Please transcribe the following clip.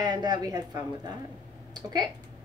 And we had fun with that. Okay.